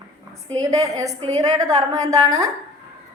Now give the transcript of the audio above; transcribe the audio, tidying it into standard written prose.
സ്ക്ലീറയുടെ ധർമ്മം എന്താണ്?